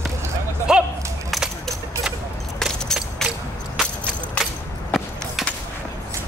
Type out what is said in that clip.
Hop!